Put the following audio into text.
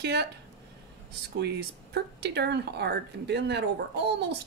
Kit. Squeeze pretty darn hard and bend that over almost.